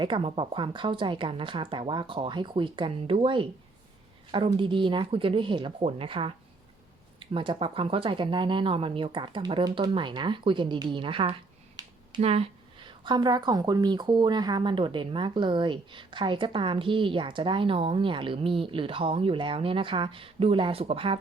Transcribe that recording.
ได้กลับมาปรับความเข้าใจกันนะคะ แต่ว่าขอให้คุยกันด้วย อารมณ์ดีๆนะ คุยกันด้วยเหตุและผลนะคะ มันจะปรับความเข้าใจกันได้แน่นอน มันมีโอกาสกลับมาเริ่มต้นใหม่นะ คุยกันดีๆนะคะ นะ ความรักของคนมีคู่นะคะ มันโดดเด่นมากเลย ใครก็ตามที่อยากจะได้น้องเนี่ยหรือมีหรือท้องอยู่แล้วเนี่ยนะคะ ดูแลสุขภาพ